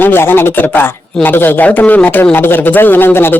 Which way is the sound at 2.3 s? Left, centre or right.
Left.